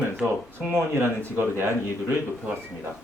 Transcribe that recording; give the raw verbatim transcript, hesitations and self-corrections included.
면서 승무원이라는 직업에 대한 이해도를 높여갔습니다.